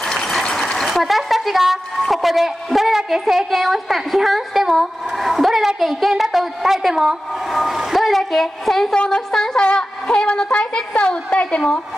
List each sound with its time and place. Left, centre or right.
0.0 s a sound: centre
0.8 s a woman's voice: centre
8.9 s a woman's voice: centre